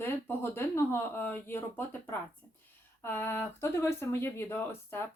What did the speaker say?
Погодинного її роботи праці. Хто дивився моє відео, ось це.